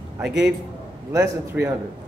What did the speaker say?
I gave less than 300.